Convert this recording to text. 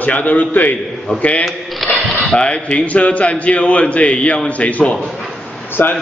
其他都是对的，OK。来，停车暂借问，这也一样问谁错？三。